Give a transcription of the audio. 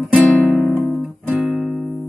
(no speech)